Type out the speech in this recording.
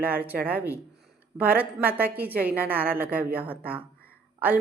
ફુલહાર ચઢાવી ભારત માતા કી જયના નારા લગાવ્યા હતા.